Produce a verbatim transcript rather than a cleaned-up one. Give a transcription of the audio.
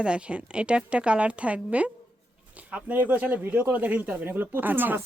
দেখেন, এটা একটা কালার থাকবে। আপনারা এগুলো চাইলে ভিডিও করে দেখে নিতে পারবেন, এগুলো প্রচুর মাল। আচ্ছা।